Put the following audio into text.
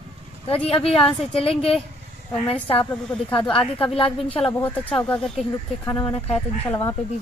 तो जी अभी यहाँ से चलेंगे, तो मैंने सोचा आप लोगों को दिखा दूँ। आगे का व्लॉग भी इंशाल्लाह बहुत अच्छा होगा। अगर कहीं रुक के खाना वाना खाया तो इंशाल्लाह वहाँ पे भी।